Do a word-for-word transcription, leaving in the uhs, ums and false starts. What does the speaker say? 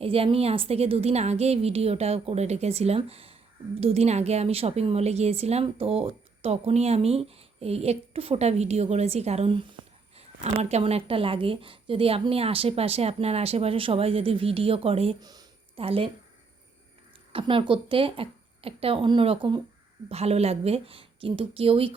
এই যে আমি আজ থেকে দুদিন আগে এই ভিডিওটা করে রেখেছিলাম। দুদিন আগে আমি শপিং মলে গিয়েছিলাম, তো তখনই আমি এই একটু ফোটা ভিডিও করেছি, কারণ আমার কেমন একটা লাগে যদি আপনি আশেপাশে, আপনার আশেপাশে সবাই যদি ভিডিও করে তাহলে আপনার করতে এক একটা অন্যরকম ভালো লাগবে, কিন্তু কেউই।